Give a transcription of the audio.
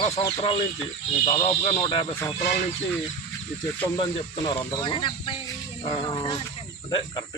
సంవత్సరాల నుంచి, దాదాపుగా 150 సంవత్సరాల నుంచి ఈ చెట్టు ఉందని చెప్తున్నారు అందరూ. అంటే కరెక్ట్.